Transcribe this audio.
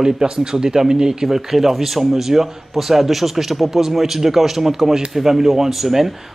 Les personnes qui sont déterminées et qui veulent créer leur vie sur mesure. Pour ça, il y a deux choses que je te propose. Mon étude de cas où je te montre comment j'ai fait 20 000 euros en une semaine.